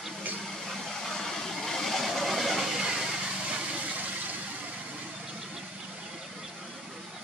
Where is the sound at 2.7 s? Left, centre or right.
Centre.